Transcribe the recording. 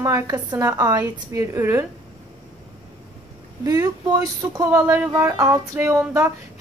Markasına ait bir ürün. Büyük boy su kovaları var alt reyonda.